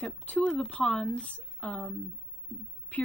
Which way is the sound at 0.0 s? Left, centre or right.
Centre.